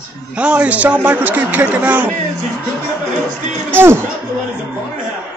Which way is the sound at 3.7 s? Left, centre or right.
Right.